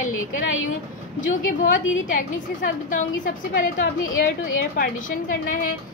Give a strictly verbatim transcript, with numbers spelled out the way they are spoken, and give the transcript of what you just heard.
लेकर आई हूँ, जो कि बहुत ईजी टेक्निक्स के साथ बताऊंगी। सबसे पहले तो आपने air to air partition करना है।